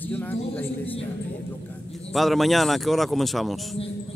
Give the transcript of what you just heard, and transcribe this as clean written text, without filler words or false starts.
Y la iglesia local. Padre, mañana, ¿a qué hora comenzamos?